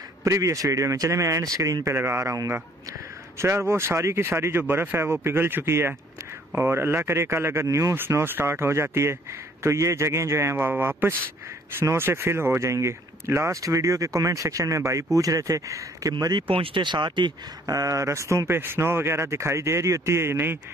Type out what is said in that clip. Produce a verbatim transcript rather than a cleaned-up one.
Previous video में। चले मैं एंड स्क्रीन पे लगा रहा हूँ। सो यार वो सारी की सारी जो बर्फ़ है वो पिघल चुकी है और अल्लाह करे कल अगर new snow start हो जाती है तो ये जगह जो हैं वह वापस स्नो से फिल हो जाएंगे। लास्ट वीडियो के कमेंट सेक्शन में भाई पूछ रहे थे कि मरी पहुंचते साथ ही रस्तों पे स्नो वगैरह दिखाई दे रही होती है या नहीं।